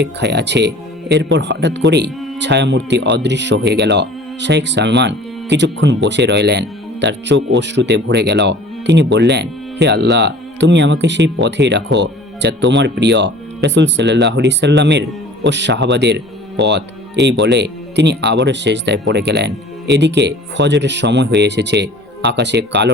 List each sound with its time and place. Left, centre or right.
0.0 s speech: right